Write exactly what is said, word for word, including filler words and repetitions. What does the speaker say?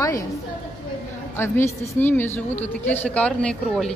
А вместе с ними живут вот такие шикарные кролики.